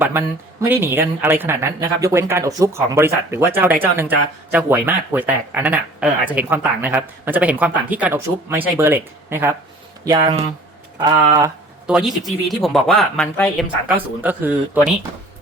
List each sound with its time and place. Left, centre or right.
0.0 s speech: centre
11.9 s speech: centre